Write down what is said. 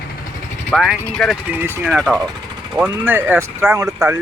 ഭയങ്കര ഫിനിഷിംഗ് ആണ് കേട്ടോ. ഒന്ന് എക്സ്ട്രാ അങ്ങോട്ട് തള്ളി.